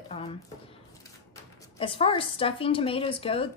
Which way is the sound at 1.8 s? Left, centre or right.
Centre.